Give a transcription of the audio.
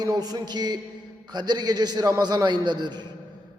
Olsun ki Kadir Gecesi Ramazan ayındadır.